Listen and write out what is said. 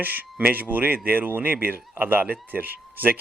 Mecburi deruni bir adalettir.